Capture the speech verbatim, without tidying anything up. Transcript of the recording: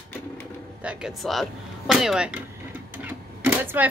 That gets loud. Well, anyway, that's my